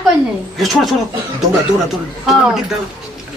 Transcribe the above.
कइल जाई? ए, छोड़ छोड़, दौड़ा दौड़ा दौड़ा। हाँ। दौड़ा।